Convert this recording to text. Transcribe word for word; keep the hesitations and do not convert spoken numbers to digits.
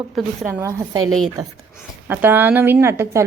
फक्त दुसऱ्यांवर हसायला येत असतं. आता नवीन नाटक चालू.